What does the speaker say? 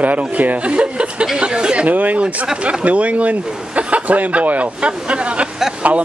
I don't care. New England clam boil. A la.